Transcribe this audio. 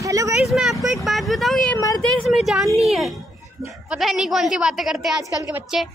Hello guys, मैं आपको एक बात बताऊं, ये मर्द है, इसमें जान नहीं है। पता नहीं कौन सी बातें करते हैं आजकल के बच्चे।